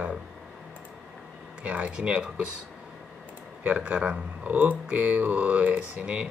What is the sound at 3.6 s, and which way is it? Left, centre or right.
Speech, right.